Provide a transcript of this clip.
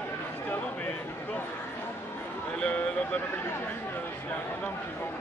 C'était avant, mais le corps. Lors de la bataille de Boulogne, c'est un gendarme qui est mort.